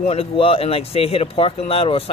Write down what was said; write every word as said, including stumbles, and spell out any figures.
Want to go out and like say hit a parking lot or a